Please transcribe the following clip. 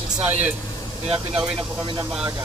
Excited. Kaya pinauwi na po kami ng maaga.